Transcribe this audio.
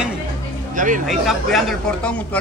Ya viene. Ahí está cuidando el portón junto al